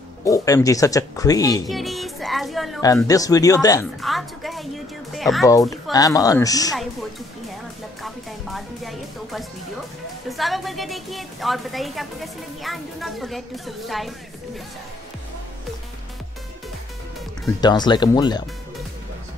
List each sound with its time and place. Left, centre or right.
0.2 s speech: centre
1.7 s music: centre
2.8 s speech: centre
4.0 s music: centre
5.1 s speech: centre
5.5 s speech: centre
8.0 s music: centre
10.3 s a woman's voice: centre
17.6 s speech: centre